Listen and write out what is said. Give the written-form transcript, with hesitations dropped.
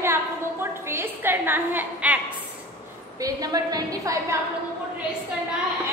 में आप लोगों को ट्रेस करना है x. Page number 25 में आप लोगों को ट्रेस करना है।